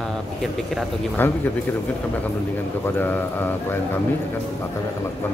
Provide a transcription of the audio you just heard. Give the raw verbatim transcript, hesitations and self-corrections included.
Pikir-pikir atau gimana? Kami pikir-pikir, mungkin kami akan rundingkan kepada uh, klien kami, akan kami akan lakukan.